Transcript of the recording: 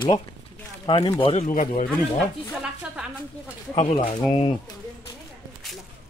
ल पानी पनि भर्यो, लुगा धोए पनि भयो। चिसो लाग्छ त आनन्द के गरेको। अब लागौँ।